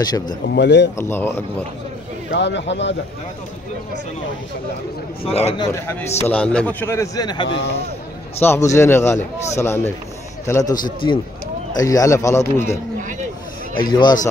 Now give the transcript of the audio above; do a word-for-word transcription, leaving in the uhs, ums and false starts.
خشب ده. امال إيه؟ الله أكبر. كام يا حمادة؟ الله أكبر. الصلاة على النبي. ما غير الزين يا حبيبي. صاحبه زين يا غالي. الصلاة على النبي. ثلاثة وستين. اي علف على طول ده. اي واسع.